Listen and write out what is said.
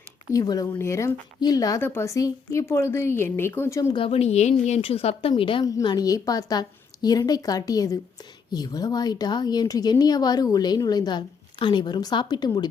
இவ்வளவு நேரம் இல்லாத பசி இப்பொழுது என்னை கொஞ்சம் கவனியேன் என்று சத்தமிட மணியை பார்த்தாள். 2 காட்டியது. இவ்வளவாயிட்டா என்று எண்ணியவாறு உள்ளே நுழைந்தாள். அனைவரும் சாப்பிட்டு முடித்து.